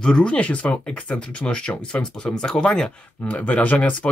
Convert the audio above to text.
Wyróżnia się swoją ekscentrycznością i swoim sposobem zachowania, wyrażania